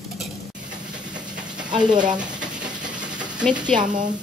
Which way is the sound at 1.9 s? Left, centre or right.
Centre.